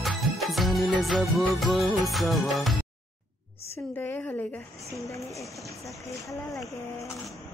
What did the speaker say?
Janile jabo bo sawa. Sundoi holega, sundani ekap jakhai bhala lage.